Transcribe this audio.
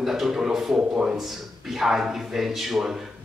With a total of 4 points behind eventual